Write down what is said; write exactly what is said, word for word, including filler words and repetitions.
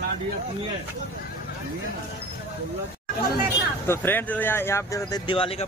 तो फ्रेंड्स यहाँ यहाँ आप देख सकते हैं दिवाली का।